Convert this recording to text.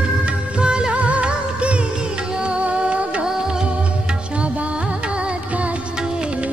কলঙ্কিনী গো সবার কাছে।